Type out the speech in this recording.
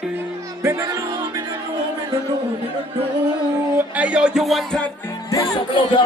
Me no know, me no know, me no know, me no know. Hey yo, you want that? This some love.